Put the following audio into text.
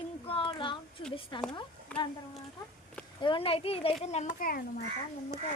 ఇంకో లాగ్ చూపిస్తాను. దాని తర్వాత ఏమండి అయితే ఇదైతే నిమ్మకాయ అనమాట. నిమ్మకాయ.